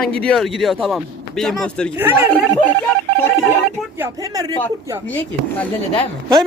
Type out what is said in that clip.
Gidiyor gidiyor, tamam. Bir imposter gitti. Hemen report yap. Hemen report yap. Hemen report yap. Niye ki? Lele değil mi? Hemen.